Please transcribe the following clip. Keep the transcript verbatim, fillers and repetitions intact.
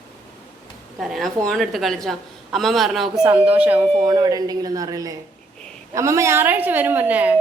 കരയണ phone എടുത്ത് കളിച്ചോ. അമ്മ പറഞ്ഞ അവൾക്ക് സന്തോഷമാവും ഫോൺ ഇവിടെ ഉണ്ടെങ്കിലെന്ന് പറഞ്ഞില്ലേ. അമ്മമ്മ ഞായറാഴ്ച വരും പൊന്നെ.